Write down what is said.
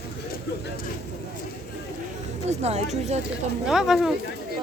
Не знаю, чи взяти там. Давай возьмем.